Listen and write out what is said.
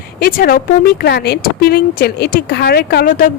এছাড়াও pomegranate peeling jail, এটি ঘাড়ের কালো দাগ।